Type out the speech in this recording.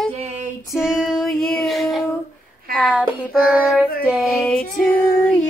To you. Happy birthday to you.